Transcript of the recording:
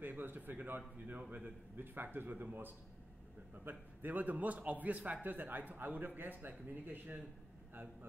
Papers to figure out, you know, whether which factors were the most, but they were the most obvious factors that I would have guessed, like communication,